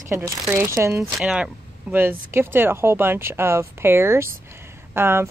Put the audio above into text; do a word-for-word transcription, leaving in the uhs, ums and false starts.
Kendra's Creations, and I was gifted a whole bunch of pears um,